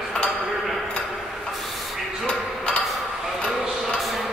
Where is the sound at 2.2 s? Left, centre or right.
Left.